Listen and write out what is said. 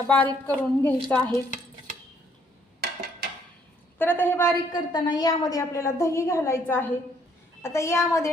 बारीक करून घ्यायचं आहे. तर आता हे बारीक करताना यामध्ये आपल्याला दही घालायचं आहे. आता यामध्ये.